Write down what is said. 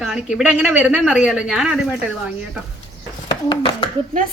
കാണിക്കും. ഇവിടെ എങ്ങനെ വരുന്നതെന്നറിയാലോ. ഞാൻ ആദ്യമായിട്ട് ഇത് വാങ്ങി കേട്ടോ. ഓ my goodness.